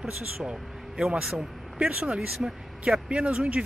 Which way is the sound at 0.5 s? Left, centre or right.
Right.